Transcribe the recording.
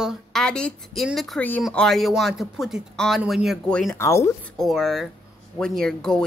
Add it in the cream, or you want to put it on when you're going out or when you're